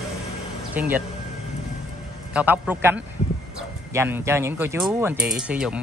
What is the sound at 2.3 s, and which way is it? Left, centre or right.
Speech, centre.